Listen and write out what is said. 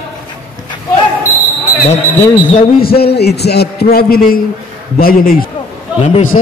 But there's a whistle. It's a traveling violation. Number 7.